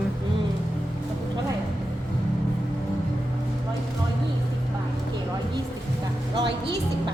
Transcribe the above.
กระปุกเท่าไหร่120 บาทโอเค120 บาท120 บาท.